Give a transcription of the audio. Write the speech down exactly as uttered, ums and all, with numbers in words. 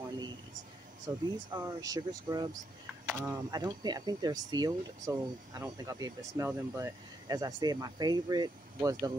On these. So these are sugar scrubs. Um, I don't think, I think they're sealed, so I don't think I'll be able to smell them. But as I said, my favorite was the